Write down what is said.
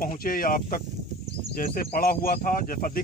पहुंचे या अब तक जैसे पड़ा हुआ था, जैसा दिख।